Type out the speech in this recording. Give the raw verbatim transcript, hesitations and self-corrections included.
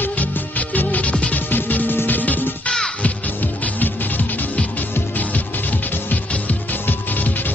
(no speech)